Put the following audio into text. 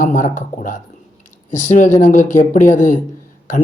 மறக்கக்கூடாது. இஸ்ரவேல் ஜனங்களுக்கு எப்படி அது?